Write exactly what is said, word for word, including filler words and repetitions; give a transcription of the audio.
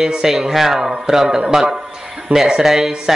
សេងហៅព្រមទាំងបុត្រ អ្នកស្រី។